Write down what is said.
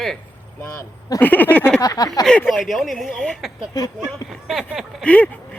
นั่น หน่อยเดี๋ยวนี่มึงเอาจัดเลยนะ